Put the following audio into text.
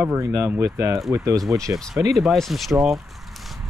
Covering them with those wood chips. If I need to buy some straw,